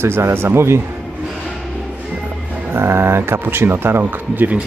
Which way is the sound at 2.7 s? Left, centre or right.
Right.